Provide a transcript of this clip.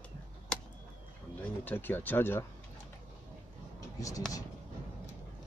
And then you take your charger, twist it.